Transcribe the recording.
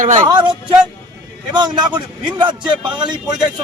পাহাড় হচ্ছে এবং নাগরিক ভিন রাজ্যে বাঙালি পরিযায়ী।